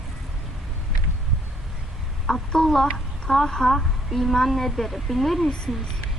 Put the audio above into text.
Abdullah Taha iman nedir, bilir misiniz?